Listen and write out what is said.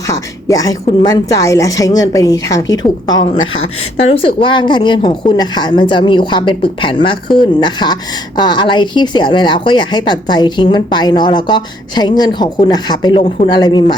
ค่ะ อยากให้คุณมั่นใจและใช้เงินไปในทางที่ถูกต้องนะคะแต่รู้สึกว่าการเงินของคุณนะคะ มันจะมีความเป็นปึกแผ่นมากขึ้นนะคะอะไรที่เสียไปแล้วก็อยากให้ตัดใจทิ้งมันไปเนาะแล้วก็ใช้เงินของคุณนะคะไปลงทุนอะไรใหม่